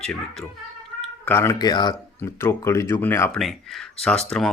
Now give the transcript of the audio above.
છે મિત્રો. કારણ કે આ મિત્રો કળિયુગને આપણે શાસ્ત્રમાં.